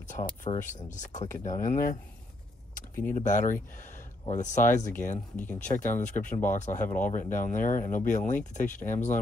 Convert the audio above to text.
The top first and just click it down in there. If you need a battery or the size again, you can check down the description box. I'll have it all written down there, and there'll be a link to take you to Amazon.